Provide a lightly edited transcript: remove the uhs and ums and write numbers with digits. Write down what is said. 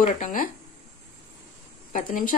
ஊறட்டுங்க. 10 நிமிஷம்.